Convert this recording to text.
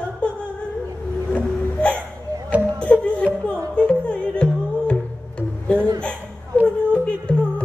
บาน ถ้าเดินบอกให้ใครรู้ เดิน ว่าลูกได้ท้อ